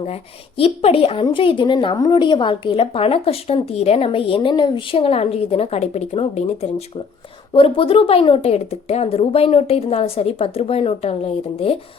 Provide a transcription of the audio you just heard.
இப்படி அன்றைய தினம் நம்மளுடைய வாழ்க்கையில பண கஷ்டம் தீர நம்ம என்னென்ன விஷயங்களை அன்றைய தினம் கடைபிடிக்கணும் அப்படின்னு தெரிஞ்சுக்கணும். ஒரு புது ரூபாய் நோட்டை எடுத்துக்கிட்டு அந்த ரூபாய் நோட்டை இருந்தாலும் சரி, 10 ரூபாய் நோட்டில் இருந்து